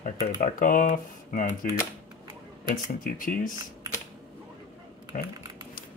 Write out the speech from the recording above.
Okay, back off. Now I do instant DPs, right?